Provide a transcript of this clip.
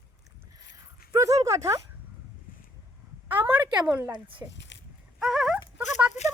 প্রথম কথা, আমার কেমন লাগছে? তোকে বাদ দিতে।